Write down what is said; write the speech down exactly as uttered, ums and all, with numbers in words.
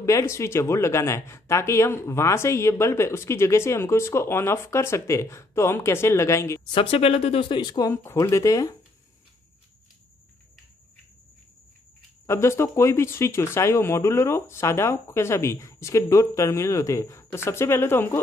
Bed switch है वो लगाना है, ताकि हम वहां से ये बल्ब है उसकी जगह से हमको इसको ऑन ऑफ कर सकते हैं। तो हम कैसे लगाएंगे, सबसे पहले तो दोस्तों इसको हम खोल देते हैं। अब दोस्तों कोई भी स्विच हो, चाहे वो मॉड्यूलर हो, सादा हो, कैसा भी, इसके दो टर्मिनल होते हैं। तो सबसे पहले तो हमको